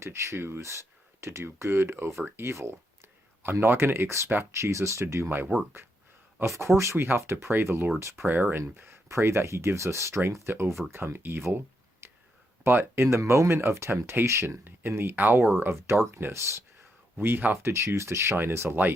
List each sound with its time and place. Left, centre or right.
0.0 s speech: right
5.5 s speech: right
6.4 s speech: right
6.9 s speech: right
7.5 s speech: right
7.9 s speech: right
8.3 s speech: right
9.0 s speech: right
11.5 s a sound: right
12.6 s speech: right
13.1 s speech: right